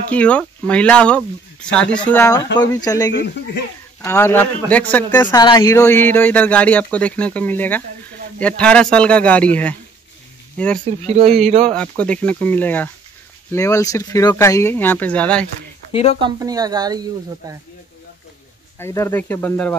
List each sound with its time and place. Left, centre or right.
0.1 s speech: centre
3.1 s speech: left
4.0 s speech: centre
10.9 s speech: right
11.6 s speech: centre
15.9 s speech: left
16.2 s speech: centre
18.8 s speech: centre